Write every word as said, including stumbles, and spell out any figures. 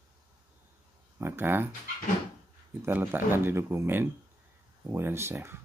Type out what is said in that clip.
Maka kita letakkan di dokumen, kemudian save.